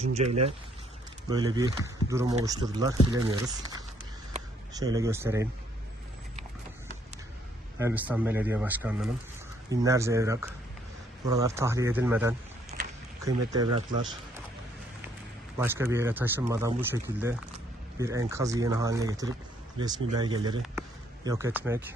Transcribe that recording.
Düşünceyle böyle bir durum oluşturdular, bilemiyoruz. Şöyle göstereyim. Elbistan Belediye Başkanlığı'nın binlerce evrak buralar tahliye edilmeden, kıymetli evraklar başka bir yere taşınmadan bu şekilde bir enkaz yığını haline getirip resmi belgeleri yok etmek.